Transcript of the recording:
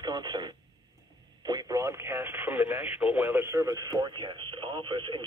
Wisconsin. We broadcast from the National Weather Service Forecast Office in